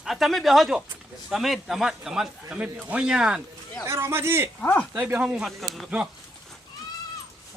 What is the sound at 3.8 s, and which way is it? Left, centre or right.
A man's voice, right.